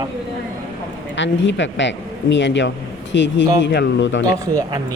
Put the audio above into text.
อันที่แปลกๆ มีอันเดียวที่เรารู้ตอน ก็ เนี้ย คืออัน